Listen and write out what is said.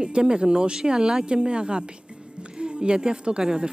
Και με γνώση αλλά και με αγάπη. Γιατί αυτό κάνει ο αδερφός.